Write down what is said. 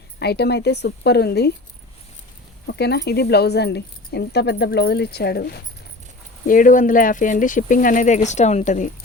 Item అయితే super ఉంది. ఓకేనా? ఇది బ్లౌజ్ అండి. ఎంత పెద్ద బ్లౌజులు ఇచ్చాడు. 750 అండి. షిప్పింగ్ అనేది ఎక్స్ట్రా ఉంటుంది.